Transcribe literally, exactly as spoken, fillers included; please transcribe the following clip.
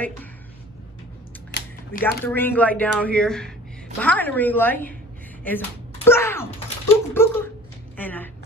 We got the ring light down here. Behind the ring light is a bow, booka booka, and a.